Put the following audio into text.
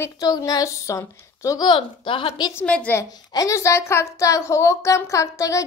Victor Nelsson. Durun, daha bitmedi. En özel kartlar hologram kartlara.